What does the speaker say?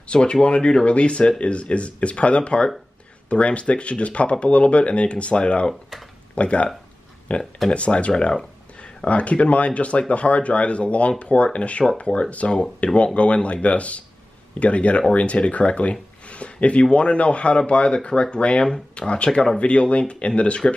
So what you want to do to release it is pry them apart. The RAM stick should just pop up a little bit, and then you can slide it out like that, and it slides right out. Keep in mind, just like the hard drive, there's a long port and a short port, so it won't go in like this. You got to get it orientated correctly. If you want to know how to buy the correct RAM, check out our video link in the description.